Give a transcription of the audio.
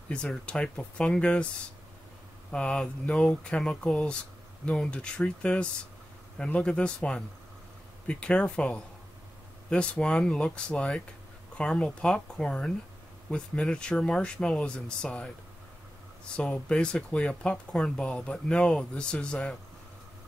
These are a type of fungus. No chemicals known to treat this. And look at this one. Be careful. This one looks like caramel popcorn with miniature marshmallows inside. So basically a popcorn ball, but no, this is a